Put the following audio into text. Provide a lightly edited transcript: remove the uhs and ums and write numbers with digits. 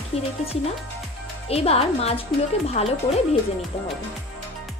রেখেছিলাম। এবার মাছগুলোকে ভালো করে ভেজে নিতে হবে।